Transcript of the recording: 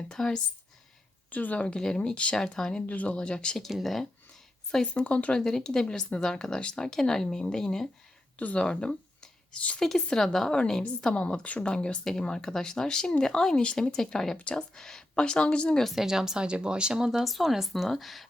Ters düz örgülerimi ikişer tane düz olacak şekilde sayısını kontrol ederek gidebilirsiniz arkadaşlar. Kenar ilmeğimi de yine düz ördüm. 8 sırada örneğimizi tamamladık. Şuradan göstereyim arkadaşlar. Şimdi aynı işlemi tekrar yapacağız. Başlangıcını göstereceğim sadece bu aşamada. Sonrasını